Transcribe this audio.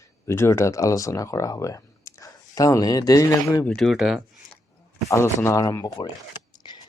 ভিডিওটা আলোচনা করা হবে। তাহলে দেরি না করে ভিডিওটা আলোচনা আরম্ভ করি।